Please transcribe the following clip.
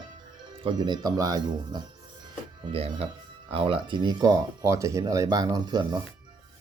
ก็อยู่ในตำราอยู่นะ ทองแดงนะครับ เอาละทีนี้ก็พอจะเห็นอะไรบ้างเนาะเพื่อนเนาะ